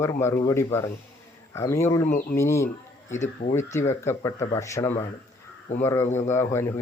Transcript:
മറുപടി പറഞ്ഞു, അമീറുൽ മുഅ്മിനീൻ, ഇത് പൂഴ്ത്തിവെക്കപ്പെട്ട ഭക്ഷണമാണ്. ഉമർ റളിയല്ലാഹു അൻഹു.